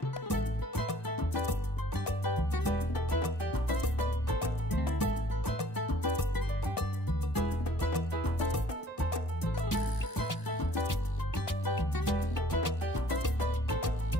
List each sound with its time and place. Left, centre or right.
0.3 s music: left